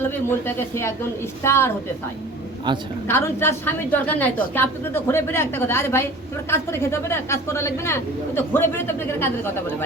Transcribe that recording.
মনটাকে সে একজন স্টার হতে চায়। আচ্ছা। কারণ তার স্বামীর দরকার নাই তো। আপনি তো ঘুরে ফিরে একটা কথা, আরে ভাই তোমার কাজ করে খেতে হবে না, কাজ করা লাগবে না, কিন্তু ঘুরে ফিরে তো আপনাকে কাজের কথা বলে ভাই।